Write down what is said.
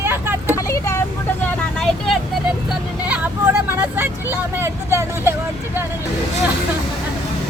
கட்டு நாளைக்கு டைம் கொடுங்க, நான் நைட்டு எடுத்துறேன்னு சொன்னேன். அப்போ கூட மனசாட்சி இல்லாம எடுத்துட்டானுங்களே, உடச்சிட்டானுங்க.